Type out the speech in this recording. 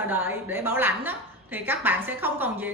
Đợi để bảo lãnh đó, thì các bạn sẽ không còn gì.